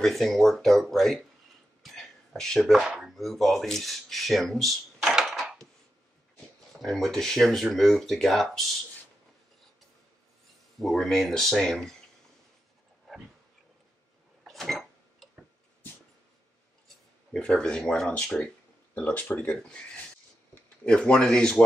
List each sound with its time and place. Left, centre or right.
0.0 s speech: centre
1.8 s a sound: centre
3.0 s speech: centre
5.1 s dishes: centre
5.4 s dishes: centre
6.8 s speech: centre
10.8 s speech: centre
13.1 s dog: centre
14.5 s a sound: centre
16.8 s speech: centre
20.8 s speech: centre